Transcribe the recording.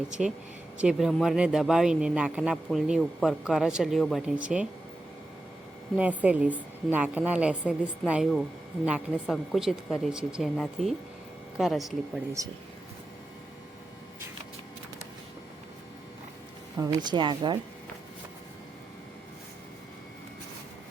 છે, જે ભ્રમરને દબાવીને નાકના પુલની ઉપર કરચલીઓ બને છે. નેસેલિસ. નાકના લેસેલિસ સ્નાયુઓ નાકને સંકુચિત કરે છે, જેનાથી કરચલી પડે છે. હવે છે આગળ.